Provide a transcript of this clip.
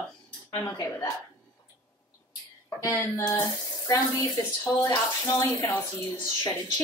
I'm okay with that. And the ground beef is totally optional. You can also use shredded cheese.